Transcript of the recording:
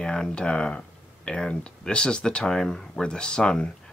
And this is the time where the sun